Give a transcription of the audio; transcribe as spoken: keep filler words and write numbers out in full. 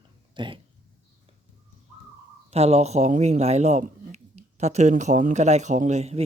แตก ถ้ารอของวิ่งหลายรอบ ถ้า turn ของมันก็ได้ของเลยวิ่ง